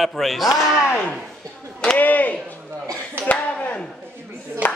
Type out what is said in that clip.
Race. 9, 8, 7.